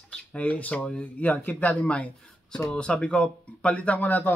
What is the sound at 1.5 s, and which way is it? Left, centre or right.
Speech, left.